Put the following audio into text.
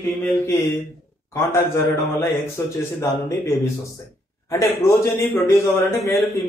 Female కి contact జరగడం వల్ల ఎగ్స్ వచ్చేసి దాని నుండి బేబీస్ వస్తాయి. అంటే ప్రోజెనీ ప్రొడ్యూస్ అవ్వాలంటే మేల్ ఫీమేల్.